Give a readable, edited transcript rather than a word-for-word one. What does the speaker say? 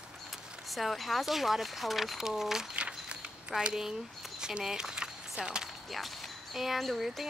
So it has a lot of colorful writing in it, so yeah. And the weird thing